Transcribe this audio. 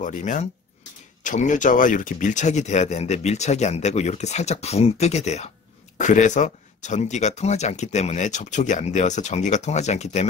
버리면 정류자와 이렇게 밀착이 돼야 되는데 밀착이 안 되고 이렇게 살짝 붕 뜨게 돼요. 그래서 전기가 통하지 않기 때문에, 접촉이 안 되어서 전기가 통하지 않기 때문에.